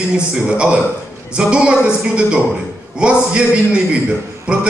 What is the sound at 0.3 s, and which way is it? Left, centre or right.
A man's voice, centre.